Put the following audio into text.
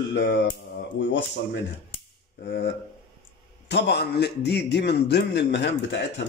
ويوصل منها. طبعا دي من ضمن المهام بتاعتها.